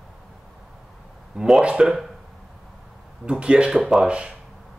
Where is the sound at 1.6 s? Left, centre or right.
Centre.